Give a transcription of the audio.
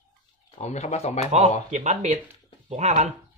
อ๋อมีคำว่าสองใบ พอเก็บบัตรเบสบวก5,000